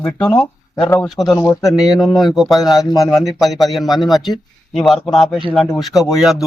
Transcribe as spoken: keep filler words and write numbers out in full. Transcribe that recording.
బిట్టును ఎర్ర ఉసుకతో పోస్తే నేను ఇంకో పది మంది మంది పది పదిహేను మంది వచ్చి ఈ వర్క్ను ఆపేసి ఇలాంటి ఉసుక పోయొద్దు.